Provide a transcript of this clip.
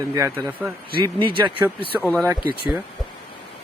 Diğer tarafı Ribnica Köprüsü olarak geçiyor.